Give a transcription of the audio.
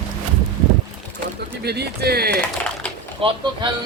কত কি বেরিয়েছে, কত খেলনা।